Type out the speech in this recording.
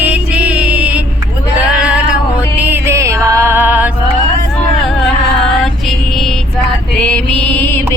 उधळण होती देवा जाते मी.